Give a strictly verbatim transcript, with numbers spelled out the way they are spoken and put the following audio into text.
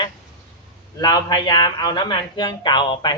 เราพยายามเอาน้ำมันเครื่องเก่าออกไป